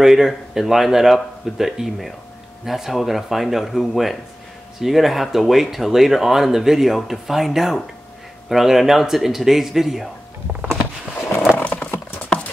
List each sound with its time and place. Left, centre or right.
0.0 s speech: centre
11.5 s horse: left